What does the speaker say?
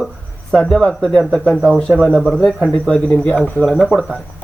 ಸಾಧ್ಯವಾಗ್ತದೆ ಅಂತಕ್ಕಂಥ ಅಂಶಗಳನ್ನು ಬರೆದ್ರೆ ಖಂಡಿತವಾಗಿ ನಿಮಗೆ ಅಂಕಗಳನ್ನು ಕೊಡ್ತಾರೆ.